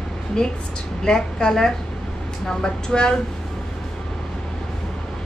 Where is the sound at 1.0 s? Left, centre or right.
Centre.